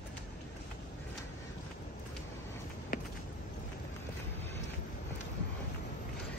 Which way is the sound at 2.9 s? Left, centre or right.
Left.